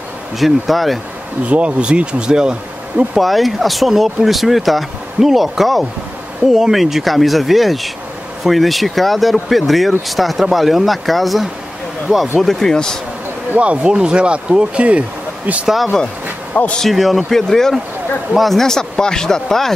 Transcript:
Genitália, os órgãos íntimos dela. E o pai acionou a polícia militar. No local, um homem de camisa verde foi identificado, era o pedreiro que estava trabalhando na casa do avô da criança. O avô nos relatou que estava auxiliando o pedreiro, mas nessa parte da tarde